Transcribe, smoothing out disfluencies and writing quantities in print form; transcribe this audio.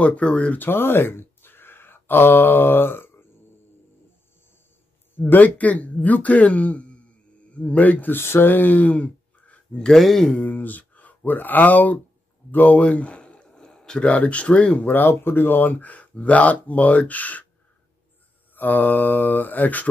Period of time. You can make the same gains without going to that extreme, without putting on that much extra.